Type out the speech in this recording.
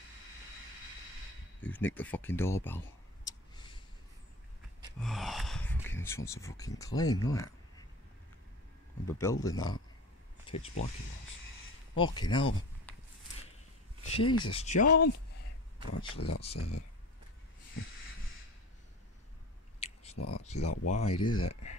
Who's nicked the fucking doorbell? Oh, fucking this one's so fucking clean, isn't it? I remember building that. Pitch black it was. Fucking hell. Jesus, John! Actually, that's it's not actually that wide, is it?